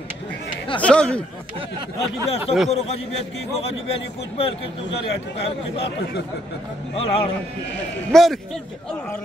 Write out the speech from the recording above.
صافي. غادي بها السكر وغادي بها دقيق وغادي بها ليكوت مالك انت وزريعتك على العار. بارك.